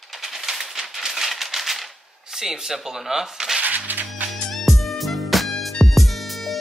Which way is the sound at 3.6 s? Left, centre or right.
Right.